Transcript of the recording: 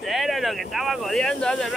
Era lo que estaba jodiendo hace rato.